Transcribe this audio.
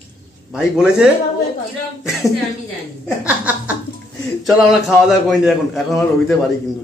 ভাই বলেছে। চলো আমরা খাওয়া দাওয়া করে নিই এখন। এখন আমরা রবিতে বাড়ি কিন্তু।